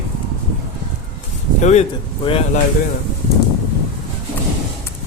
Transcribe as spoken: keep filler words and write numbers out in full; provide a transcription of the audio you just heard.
ठेवू येतं लायब्ररी ना.